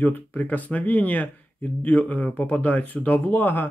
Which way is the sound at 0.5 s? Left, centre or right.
Left.